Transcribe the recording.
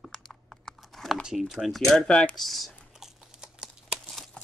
1920 Artifacts.